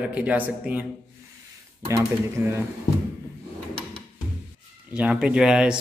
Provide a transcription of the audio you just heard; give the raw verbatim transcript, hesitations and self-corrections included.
रखी जा सकती हैं। यहाँ पे देखें ज़रा, यहाँ पे जो है।